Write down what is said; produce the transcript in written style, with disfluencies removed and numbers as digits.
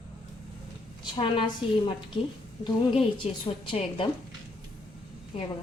छान अशी ही मटकी धुवून घ्यायची स्वच्छ एकदम. हे बघा.